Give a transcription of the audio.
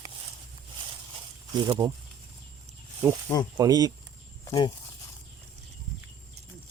นี่ครับผม โอ้ ฝั่งนี้อีก นี่